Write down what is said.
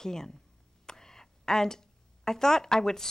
And I thought I would